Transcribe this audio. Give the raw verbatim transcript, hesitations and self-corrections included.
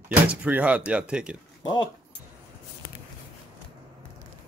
Yeah, it's pretty hot. Yeah, take it. Fuck.